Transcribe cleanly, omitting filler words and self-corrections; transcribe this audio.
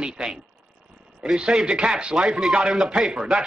Anything. But he saved a cat's life and he got in the paper. That's